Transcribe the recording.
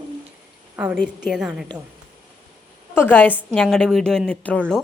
അവിടെ ഇരുത്തിയതാണ് കേട്ടോ. അപ്പോൾ ഗൈസ്, ഞങ്ങളുടെ വീഡിയോ ഇന്ന് ഇത്രേ ഉള്ളൂ.